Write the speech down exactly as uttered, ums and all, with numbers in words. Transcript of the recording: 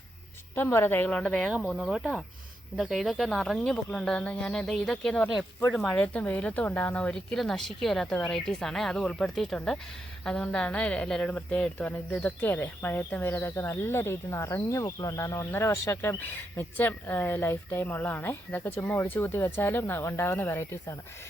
ഇഷ്ടം പോലെ തൈകളുണ്ട്, വേഗം പോകുന്നുള്ളൂ കേട്ടോ. ഇതൊക്കെ ഇതൊക്കെ നിറഞ്ഞ് പൂക്കളുണ്ടാകുന്ന ഞാൻ ഇത് ഇതൊക്കെയെന്ന് പറഞ്ഞാൽ എപ്പോഴും മഴയത്തും വെയിലത്തും ഉണ്ടാകുന്ന ഒരിക്കലും നശിക്കുകയില്ലാത്ത വെറൈറ്റീസാണ്. അത് ഉൾപ്പെടുത്തിയിട്ടുണ്ട്. അതുകൊണ്ടാണ് എല്ലാവരോടും പ്രത്യേകം എടുത്തു പറഞ്ഞത്. ഇത് ഇതൊക്കെ അതെ, മഴയത്തും വെയിലത്തൊക്കെ നല്ല രീതിയിൽ നിറഞ്ഞ് പൂക്കളുണ്ടാകുന്ന ഒന്നര വർഷമൊക്കെ മിച്ചം ലൈഫ് ടൈം ഉള്ളതാണ്. ഇതൊക്കെ ചുമ്മാ ഒടിച്ചു കുത്തി വെച്ചാലും ഉണ്ടാകുന്ന വെറൈറ്റീസാണ്.